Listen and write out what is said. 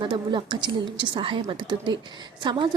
అన్నదమ్ములు, అక్క చెల్లెల నుంచి సహాయం అందుతుంది. సమాజ.